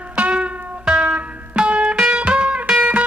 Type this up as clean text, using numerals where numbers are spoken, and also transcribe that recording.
(no speech)